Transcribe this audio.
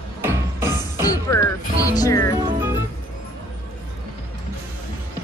Super feature.